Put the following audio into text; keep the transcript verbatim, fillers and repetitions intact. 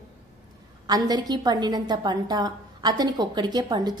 అందరికీ పండినంత పంట అతనికొక్కడికే పండుతుంది.